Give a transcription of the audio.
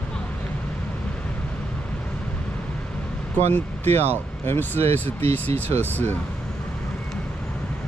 关掉 M4SDC 测试。